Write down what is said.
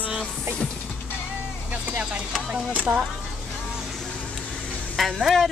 はい。お気をつけてお帰りください。また。 And that.